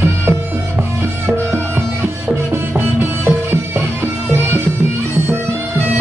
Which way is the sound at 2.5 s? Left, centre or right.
Right.